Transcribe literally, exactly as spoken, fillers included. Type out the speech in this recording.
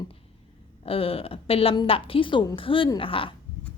เออเป็นลำดับที่สูงขึ้นนะคะ